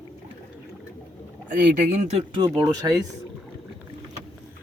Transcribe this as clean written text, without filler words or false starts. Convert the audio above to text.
আর এইটা কিন্তু একটু বড় সাইজ।